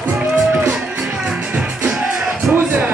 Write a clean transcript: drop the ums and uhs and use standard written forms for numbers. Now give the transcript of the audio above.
Кузя.